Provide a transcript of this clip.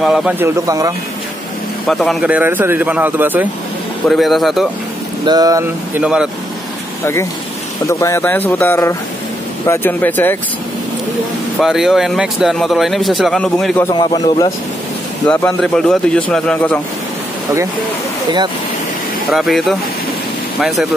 58 Ciledug, Tangerang. Patokan ke daerah ini ada di depan halte busway Puri Beta 1 dan Indomaret. Oke, untuk tanya-tanya seputar racun PCX, Vario, NMAX dan motor lainnya bisa silakan hubungi di 0812 8222 7990. Oke, ingat, rapi itu mindset.